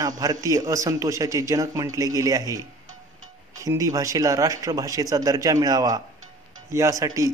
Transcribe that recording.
भारतीय असंतोषाचे जनक म्हटले गेले आहे. हिंदी भाषेला राष्ट्रभाषेचा दर्जा मिळावा यासाठी.